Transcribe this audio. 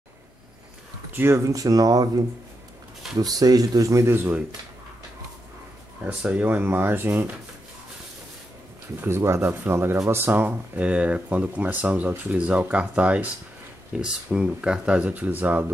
Dia 29 de 6 de 2018. Essa aí é uma imagem que eu quis guardar para o final da gravação. É quando começamos a utilizar o cartaz. Esse cartaz é utilizado.